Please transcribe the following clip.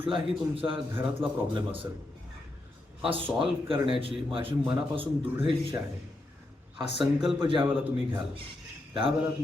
कुठलाही तुमचा घरातला प्रॉब्लेम असेल, हा सॉल्व्ह करण्याची माझी मनापासून दृढ इच्छा आहे. हा संकल्प ज्यावेळेला तुम्ही घ्याल, त्यावेळेला.